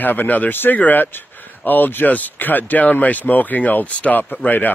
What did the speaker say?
Have another cigarette, I'll just cut down my smoking. I'll stop right after.